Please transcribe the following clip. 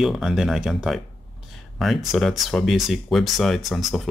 And then I can type. All right, so that's for basic websites and stuff.